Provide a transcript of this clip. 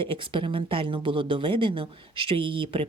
Експериментально було доведено, що її